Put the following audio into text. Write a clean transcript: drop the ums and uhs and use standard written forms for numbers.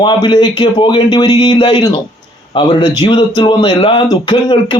മോവാബിലേക്ക് പോകേണ്ടി വരികയില്ലായിരുന്നു. അവരുടെ ജീവിതത്തിൽ വന്ന എല്ലാ ദുഃഖങ്ങൾക്കും.